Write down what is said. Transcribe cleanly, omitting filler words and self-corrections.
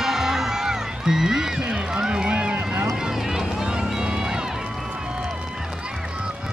3K underway right now.